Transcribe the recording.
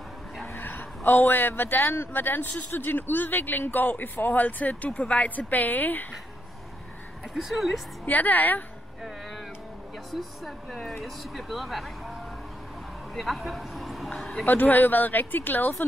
Ja. Og hvordan synes du, din udvikling går i forhold til, at du er på vej tilbage? Er du journalist? Ja, det er jeg. Jeg synes, jeg bliver bedre hver dag. Det er ret fedt. Og du har jo været rigtig glad for.